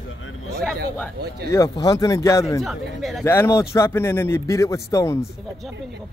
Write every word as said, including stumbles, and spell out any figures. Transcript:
Trap for what? Yeah, for hunting and gathering. Jump in the The animal trapping and then you beat it with stones. If I jump in, you gonna.